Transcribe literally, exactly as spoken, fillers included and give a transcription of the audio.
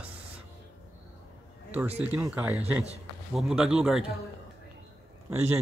Torcer que não caia, gente. Vou mudar de lugar aqui. Aí, gente.